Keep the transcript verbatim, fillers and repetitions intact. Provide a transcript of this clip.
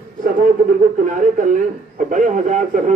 सफ़ों को बिल्कुल किनारे कर लें और बड़े हज़ार सफ़ों।